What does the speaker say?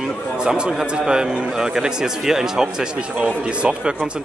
Samsung hat sich beim Galaxy S4 eigentlich hauptsächlich auf die Software konzentriert.